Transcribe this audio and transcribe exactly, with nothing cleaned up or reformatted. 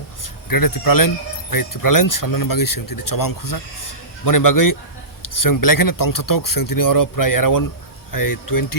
Greater Tipraland tei Tipraland swnamnani bagwi chwng tini choba ongkhorjak. Boni bagwi chwng belai kheno tongthotok. Chwng tini oro prai around twenty.